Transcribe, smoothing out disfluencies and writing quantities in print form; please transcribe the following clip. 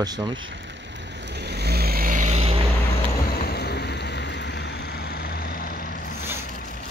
Başlamış.